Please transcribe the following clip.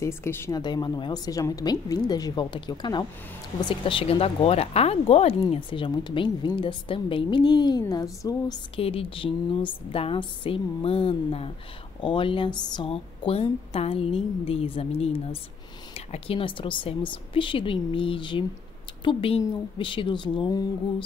Cristina da Emanuel, seja muito bem-vinda de volta aqui ao canal. E você que tá chegando agora, agorinha, seja muito bem-vindas também. Meninas, os queridinhos da semana. Olha só quanta lindeza, meninas. Aqui nós trouxemos vestido em midi, tubinho, vestidos longos.